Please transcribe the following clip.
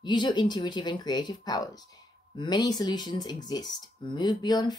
Use your intuitive and creative powers. Many solutions exist. Move beyond